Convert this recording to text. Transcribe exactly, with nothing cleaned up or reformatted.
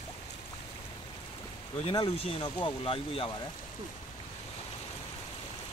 လိုချင်တဲ့လူရှိရင်တော့ကိုယ့်ဟာကိုယ်လာယူလို့ရပါတယ်။